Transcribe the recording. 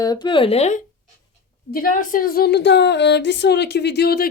Böyle. Dilerseniz onu da bir sonraki videoda.